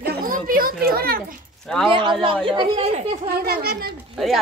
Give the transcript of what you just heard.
आओ, आ जाओ, आ जाओ। अरे।